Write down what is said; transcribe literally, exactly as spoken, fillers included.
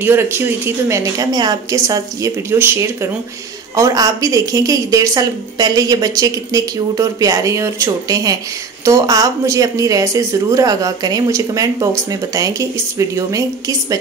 Video रखी हुई थी, तो मैंने कहा मैं आपके साथ ये वीडियो शेयर करूं और आप भी देखें कि डेढ़ साल पहले ये बच्चे कितने क्यूट और प्यारे और छोटे हैं। तो आप मुझे अपनी राय से ज़रूर आगाह करें, मुझे कमेंट बॉक्स में बताएं कि इस वीडियो में किस बच्चे।